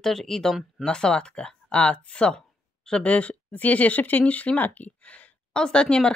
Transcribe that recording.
Też idą na sałatkę. A co? Żeby zjeść je szybciej niż ślimaki. Ostatnie.